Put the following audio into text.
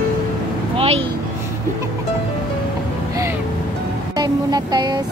Hoy! Time muna tayo.